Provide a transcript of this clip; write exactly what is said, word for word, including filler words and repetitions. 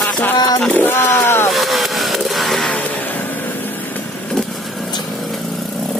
Mantap.